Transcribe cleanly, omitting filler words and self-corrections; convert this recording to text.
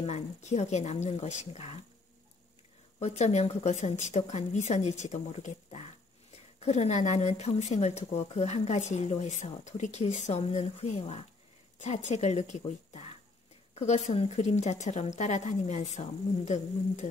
만 기억에 남는 것인가? 어쩌면 그것은 지독한 위선일지도 모르겠다. 그러나 나는 평생을 두고 그 한 가지 일로 해서 돌이킬 수 없는 후회와 자책을 느끼고 있다. 그것은 그림자처럼 따라다니면서 문득 문득.